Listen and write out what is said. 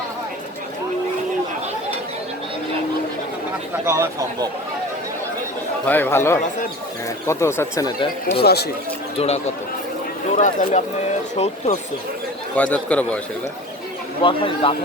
টাকা হওয়া সম্ভব। ভাই ভালো? হ্যাঁ, কত চাচ্ছেন এটা? 85। জোড়া কত? জোড়া তাহলে আপনি 70 হচ্ছে। কয় দাঁত করে বয়স এগুলো? বয়স।